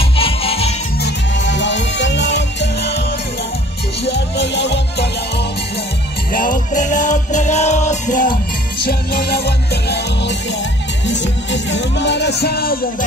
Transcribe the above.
La otra, la otra, la otra, ya no la aguanto la otra. La otra, la otra, la otra, ya no la aguanto la otra. Dicen que está embarazada.